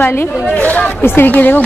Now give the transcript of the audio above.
वाली इस तरीके देखो।